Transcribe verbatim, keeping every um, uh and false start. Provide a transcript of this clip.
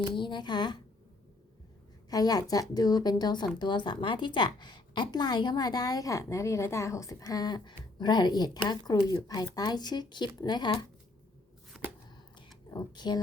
นี้นะคะ ใครอยากจะดูเป็นดวงส่วนตัวสามารถที่จะ add ไลน์เข้ามาได้ค่ะนรีรดา หกสิบห้า รายละเอียดค่าครูอยู่ภายใต้ชื่อคลิปนะคะ โอเค.